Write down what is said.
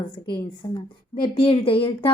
Yazık insanın. Ve bir değil.